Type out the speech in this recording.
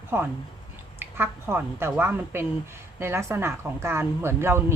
ผ่อน พักผ่อนแต่ว่ามันเป็นในลักษณะของการเหมือนเราหนี